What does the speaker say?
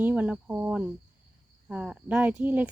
วรรณพร ได้ที่เลข